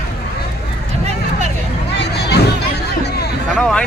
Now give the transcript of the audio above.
கனவு.